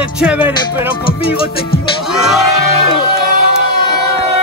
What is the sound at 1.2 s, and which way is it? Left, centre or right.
Music, left.